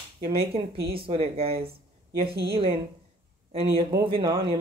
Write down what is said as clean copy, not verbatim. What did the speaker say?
You're making peace with it, guys. You're healing and you're moving on. You're